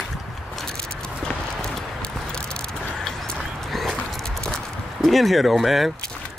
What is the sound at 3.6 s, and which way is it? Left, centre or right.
Horse, centre.